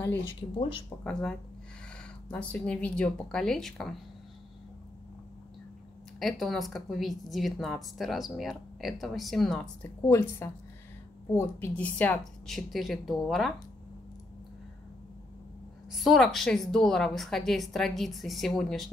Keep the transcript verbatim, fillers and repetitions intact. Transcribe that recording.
Колечки больше показать. У нас сегодня видео по колечкам. Это у нас, как вы видите, девятнадцатый размер. Это восемнадцатый. Кольца по пятьдесят четыре доллара. сорок шесть долларов, исходя из традиций сегодняшнего.